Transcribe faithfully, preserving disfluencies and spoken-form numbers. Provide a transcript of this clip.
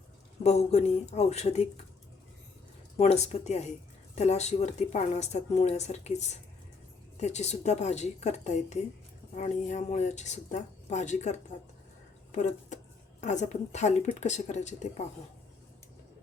बहुगणी औषधिक वनस्पती आहे. त्याला अशी वरती पानं असतात मुळ्यासारखीच, त्याचीसुद्धा भाजी करता येते आणि ह्या मुळ्याचीसुद्धा भाजी करतात. परत आज आपण थालीपीठ कसे करायचे ते पाहू.